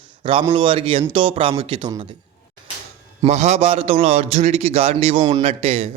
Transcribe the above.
రాముల వారికి ఎంతో ప్రాముఖ్యత ఉన్నది. మహాభారతంలో అర్జునుడికి గాండీవం ఉన్నట్టే.